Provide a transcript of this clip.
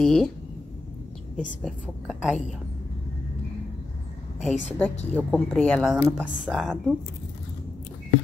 Deixa eu ver se vai focar. Aí, ó. É isso daqui. Eu comprei ela ano passado.